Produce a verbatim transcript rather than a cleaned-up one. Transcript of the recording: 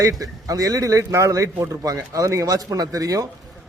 Light, அந்த LED light நாலு light போட்டிருப்பாங்க. அதை நீங்கள் வாட்ச் பண்ண தெரியும்.